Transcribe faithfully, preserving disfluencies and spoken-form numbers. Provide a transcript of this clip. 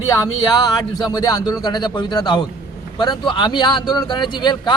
आम्ही या आठ दिवसामध्ये आंदोलन करण्याच्या पवित्रात आहोत, परंतु आम्ही हा आंदोलन करण्याची वेळ का?